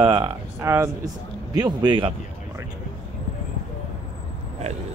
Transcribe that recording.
And it's a beautiful beer garden. Like,